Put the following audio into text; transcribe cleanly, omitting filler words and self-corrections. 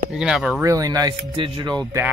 You're gonna have a really nice digital dash.